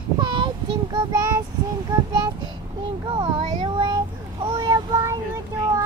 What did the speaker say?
Hey, jingle bells, jingle bells, jingle all the way. Oh, your boy with the